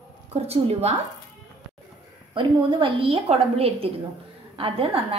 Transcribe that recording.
കുറച്ച് ഉലുവ, ഒരു 3 വലിയ കൊടമ്പുളി എടുത്തിരുന്നു, അത് നന്നായി.